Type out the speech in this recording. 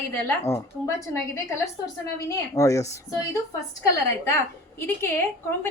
ಇದೆ ಅಲ್ಲ? ತುಂಬಾ ಚೆನ್ನಾಗಿದೆ. ಕಲರ್ಸ್ ತೋರ್ಸೋಣ ವಿನಿ. ಹಾಂ, ಎಸ್. ಸೊ ಇದು ಫಸ್ಟ್ ಕಲರ್ ಆಯ್ತಾ? ಇದಕ್ಕೆ.